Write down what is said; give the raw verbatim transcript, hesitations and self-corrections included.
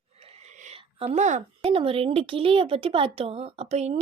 அம்மா, நம்ம ரெண்டு கிளியை பற்றி பார்த்தோம். அப்போ.